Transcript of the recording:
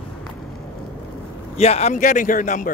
Yeah, I'm getting her number.